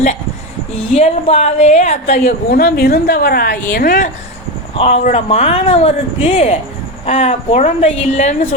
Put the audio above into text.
இயல்பாகவே அத்தகைய குணம் இருந்தவராயின் அவரோட மாணவருக்கு குழந்தை இல்லைன்னு.